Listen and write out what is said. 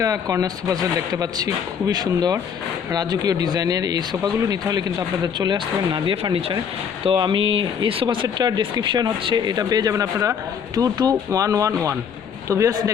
Corner sofa set দেখতে পাচ্ছি, খুবই সুন্দর রাজকীয় ডিজাইনের। এই সোফাগুলো নিতে হলে কিন্তু আপনাদের চলে আসতে হবে নাদিয়া ফার্নিচারে। তো আমি এই সোফা সেটটার ডেসক্রিপশন হচ্ছে, এটা পেয়ে যাবেন আপনারা 22111। তো ভিউয়ার্স।